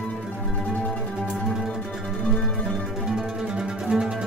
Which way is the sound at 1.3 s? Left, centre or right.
Centre.